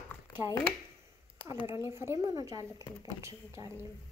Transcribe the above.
Ok? Allora ne faremo uno giallo che mi piacciono i gialli.